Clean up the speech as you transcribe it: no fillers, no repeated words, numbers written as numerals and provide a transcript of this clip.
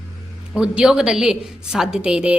ಉದ್ಯೋಗದಲ್ಲಿ ಸಾಧ್ಯತೆ ಇದೆ.